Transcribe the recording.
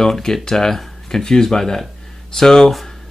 Don't get confused by that. So.